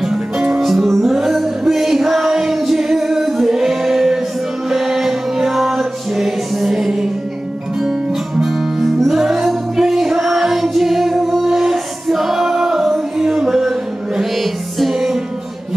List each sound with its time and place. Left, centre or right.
0.0 s music: centre
8.4 s music: centre